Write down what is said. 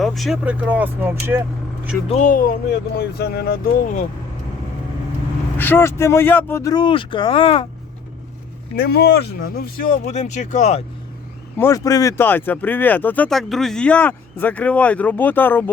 Взагалі прекрасно, взагалі чудово. Ну, я думаю, це ненадовго. Що ж ти, моя подружка, а? Не можна. Ну все, будемо чекати. Можеш привітатися, привіт. Оце так друзі закривають, робота, робота.